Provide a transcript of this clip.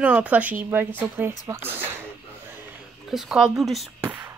No, a plushie, but I can still play Xbox. Play some Call of Duty.